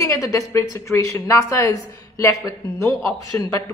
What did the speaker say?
Looking at the desperate situation, NASA is left with no option but to